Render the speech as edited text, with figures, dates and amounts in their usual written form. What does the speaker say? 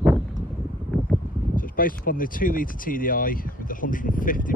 So it's based upon the 2 litre TDI with the 150